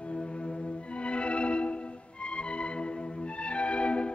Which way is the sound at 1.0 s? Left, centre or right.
Left.